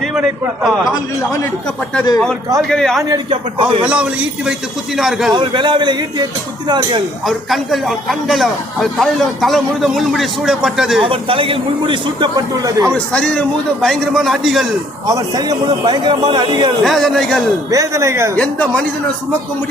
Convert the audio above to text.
ஜீவனை கொடுத்தார். கால்கள் ஆணடிக்கப்பட்டது. அவர் கால்களை ஆணி அடிக்கப்பட்டது. அவர் விழாவில் ஈட்டி வைத்து குத்தினார்கள். அவர் விழாவில ஈட்டி வைத்து குத்தினார்கள். அவர் கண்கள், அவர் தலையில தலை முழுத முள்முடி சூடப்பட்டது. அவர் தலையில் முள்முடி சூட்டப்பட்டுள்ளது. அவர் சரீரம் முழுத பயங்கரமான அடிகள். அவர் சரீரம் முழுவதும் பயங்கரமான அடிகள், வேதனைகள், வேதனைகள். எந்த மனிதனும் சுமக்க முடியாத.